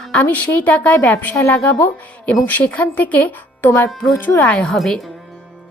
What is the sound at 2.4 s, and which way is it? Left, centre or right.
Speech, left.